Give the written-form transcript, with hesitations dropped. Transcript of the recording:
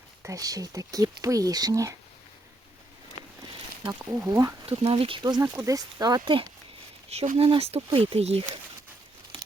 Та ще й такі пишні. Так, ого, тут навіть хто зна куди стати, щоб не наступити їх.